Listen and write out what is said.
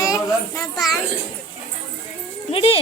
ನಡಿ.